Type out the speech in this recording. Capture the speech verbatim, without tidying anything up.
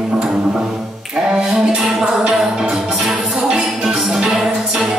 You took my love, mistook it for weakness, I guarantee.